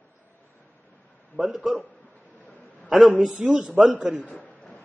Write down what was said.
બંધ કરો, આનો મિસયુઝ બંધ કરી દો.